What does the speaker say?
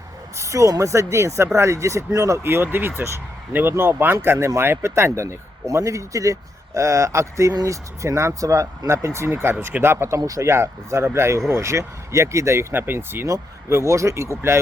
Все, ми за день собрали 10 мільйонів, і от дивіться ж, ні в одного банка немає питань до них. У мене, видите ли, активність фінансова на пенсійній карточці, да, тому що я заробляю гроші, я кидаю їх на пенсійну, вивожу і купляю.